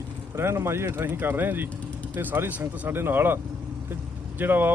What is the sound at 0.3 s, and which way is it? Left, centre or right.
Speech, right.